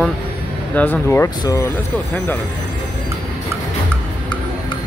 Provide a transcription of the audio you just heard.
Doesn't work, so let's go $10.